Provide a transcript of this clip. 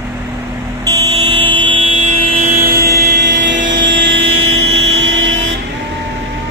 (no speech)